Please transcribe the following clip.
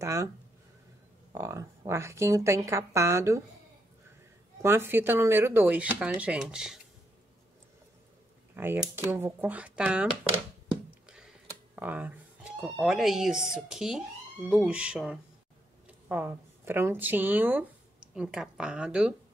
Tá? Ó, o arquinho tá encapado com a fita número 2, tá, gente? Aí, aqui eu vou cortar. Ó, ficou, olha isso, que luxo. Ó, prontinho, encapado.